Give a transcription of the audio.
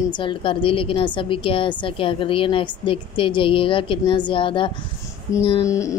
Insult कर दी, लेकिन ऐसा भी क्या, ऐसा क्या कर रही है। नेक्स्ट देखते जाइएगा कितना ज़्यादा।